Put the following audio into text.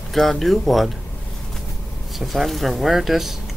Got a new one. Since I'm gonna wear this.